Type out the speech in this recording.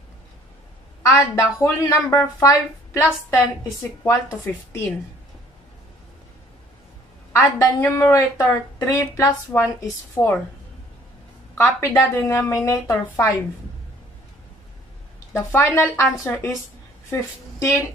Add the whole number 5 plus 10 is equal to 15. Add the numerator 3 plus 1 is 4. Copy the denominator 5. The final answer is 15.